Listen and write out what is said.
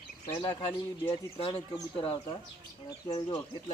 પહેલાં ખાલી 2 થી 3 જ કબૂતર આવતા અને અત્યારે જો કેટલા.